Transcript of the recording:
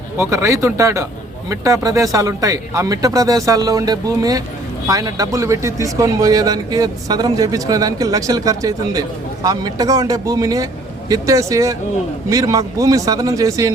ఒక రైతు ఉంటాడు, మిట్ట ప్రదేశాలు ఉంటాయి. ఆ మిట్ట ప్రదేశాల్లో ఉండే భూమి ఆయన డబ్బులు పెట్టి తీసుకొని పోయేదానికి, సదరం చేయించుకునేదానికి లక్షలు ఖర్చు అవుతుంది. ఆ మిట్టగా ఉండే భూమిని ఎత్తేసి మీరు మాకు భూమి సదనం చేసి.